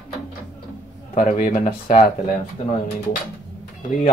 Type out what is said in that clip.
Tarvii mennä säätelemään. Sitten on jo niinku liian.